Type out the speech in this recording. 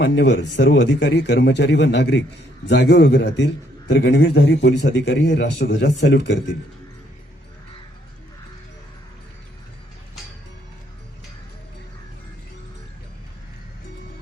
मान्यवर, सर्व अधिकारी, कर्मचारी व नागरिक जागेवर उभे राहतील, तर गणवेशधारी पोलीस अधिकारी हे राष्ट्रध्वजास सॅल्यूट करतील.